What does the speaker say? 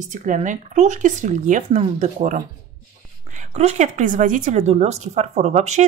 Стеклянные кружки с рельефным декором. Кружки от производителя Дулевский фарфор. Вообще